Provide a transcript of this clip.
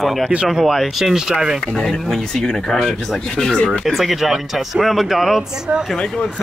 He's from Hawaii. Shane's driving. And then when you see you're going to crash, you're just like, It's like a driving test. We're at McDonald's. Can I go inside?